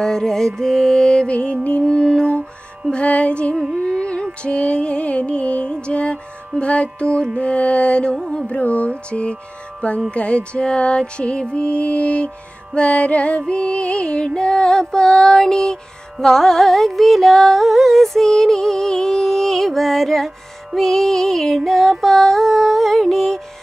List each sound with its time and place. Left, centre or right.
0.0 s female singing: centre
2.9 s music: left
8.5 s music: left
13.4 s female singing: centre